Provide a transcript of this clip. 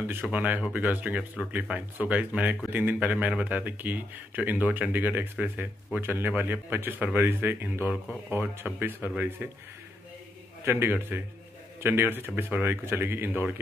Shubhan, I hope you guys doing absolutely fine. So guys, मैंने कुछ 3 दिन पहले मैंने बताया था कि जो इंदौर चंडीगढ़ एक्सप्रेस है वो चलने वाली है 25 फरवरी से इंदौर को और 26 फरवरी से चंडीगढ़ से 26 फरवरी को चलेगी इंदौर के।